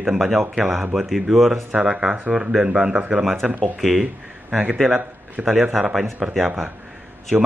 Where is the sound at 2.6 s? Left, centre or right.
Right.